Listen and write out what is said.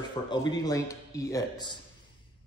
For OBDLink EX.